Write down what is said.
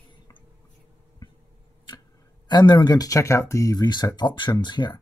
And then we're going to check out the reset options here.